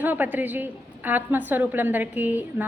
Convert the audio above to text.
పత్రిజీ ఆత్మస్వరూపులందరికీ నా.